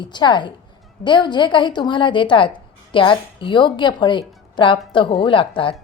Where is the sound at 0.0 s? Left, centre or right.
Centre.